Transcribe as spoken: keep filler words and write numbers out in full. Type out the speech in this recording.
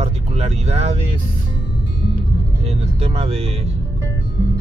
Particularidades en el tema de.